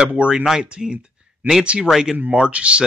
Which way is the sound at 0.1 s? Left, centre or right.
Right.